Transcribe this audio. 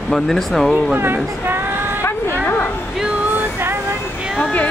भनिदिनुहोस् न, हो भनिदिनुहोस्।